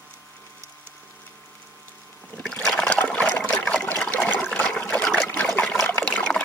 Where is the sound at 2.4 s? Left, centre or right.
Centre; by 3.4 s left.